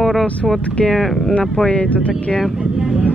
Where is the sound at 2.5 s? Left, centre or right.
Centre.